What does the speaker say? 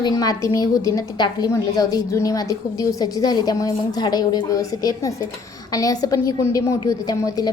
नवीन माती मी होती ना ती टाकली, म्हटलं जाऊ दे, ही जुनी माती खूप दिवसाची झाली, त्यामुळे मग झाडं एवढे व्यवस्थित येत नसेल. आणि असं पण ही कुंडी मोठी होती, त्यामुळे तिला.